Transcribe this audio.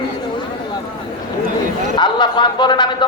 আল্লাহ পাক বলেন, আমি।